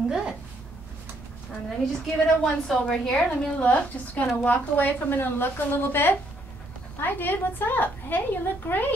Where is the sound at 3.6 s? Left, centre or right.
Left.